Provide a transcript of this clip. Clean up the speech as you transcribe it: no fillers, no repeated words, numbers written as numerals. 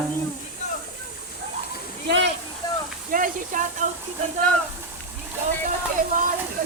Jay! Jay, shout out kita doon! Shout out kay Warren.